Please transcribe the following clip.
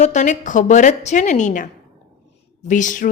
તો તને ખબર જ છે ને નીના. વિશ્રુત.